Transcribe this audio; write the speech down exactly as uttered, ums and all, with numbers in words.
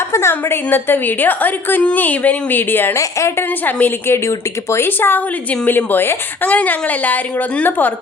അപ്പം നമ്മുടെ ഇന്നത്തെ വീഡിയോ ഒരു കുഞ്ഞ് ഈവനിങ് വീഡിയോ ആണ്. ഏട്ടൻ ഷമീലിക്ക് ഡ്യൂട്ടിക്ക് പോയി, ഷാഹുൽ ജിമ്മിലും പോയി. അങ്ങനെ ഞങ്ങൾ എല്ലാവരും കൂടെ ഒന്ന് പുറത്ത്.